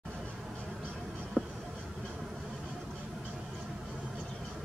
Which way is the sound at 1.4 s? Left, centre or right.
Centre.